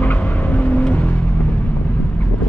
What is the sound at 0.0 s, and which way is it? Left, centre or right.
Vehicle, left.